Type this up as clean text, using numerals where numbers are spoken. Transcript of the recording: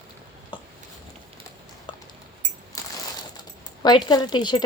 White colour T shirt.